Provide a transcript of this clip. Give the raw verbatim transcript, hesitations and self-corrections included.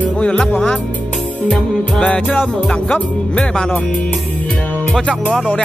cũng như là lắp vào hát. Về chất âm đẳng cấp mấy đại bàn rồi. Quan trọng nó độ đẹp.